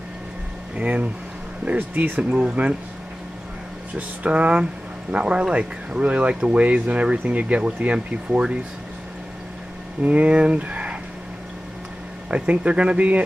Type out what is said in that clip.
And there's decent movement. Just not what I like. I really like the waves and everything you get with the MP40s. And I think they're going to be